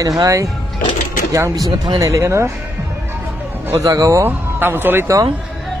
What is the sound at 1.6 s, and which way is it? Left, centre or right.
Speech, right.